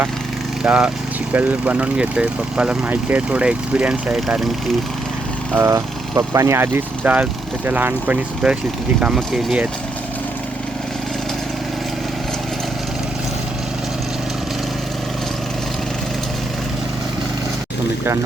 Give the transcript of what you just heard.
आता चिखल बनवून घेतोय. पप्पाला माहिती आहे, थोडा एक्सपिरियन्स आहे, कारण की पप्पांनी आधीसुद्धा त्याच्या लहानपणीसुद्धा शेतीची कामं केली आहेत. मित्रांनो.